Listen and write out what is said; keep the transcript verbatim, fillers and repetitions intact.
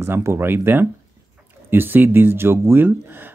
Example right there, you see this jog wheel.